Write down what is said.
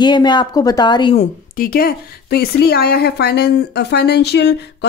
ये मैं आपको बता रही हूँ, ठीक है। तो इसलिए आया है फाइनेंशियल।